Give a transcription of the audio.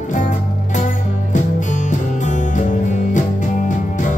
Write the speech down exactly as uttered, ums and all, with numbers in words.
(no speech)